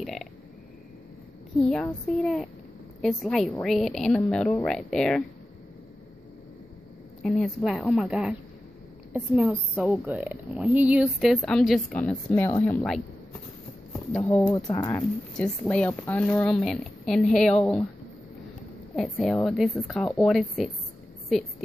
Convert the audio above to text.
That. Can y'all see that? It's like red in the middle right there. And it's black. Oh my gosh. It smells so good. When he used this, I'm just gonna smell him like the whole time. Just lay up under him and inhale, exhale. This is called Order 660.